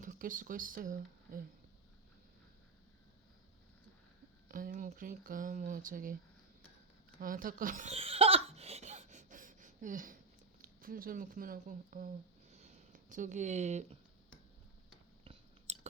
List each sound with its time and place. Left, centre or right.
0.0 s speech: right
4.4 s speech: right
7.2 s laughter: right
10.6 s speech: right
12.5 s a sound: right
15.2 s chewing: right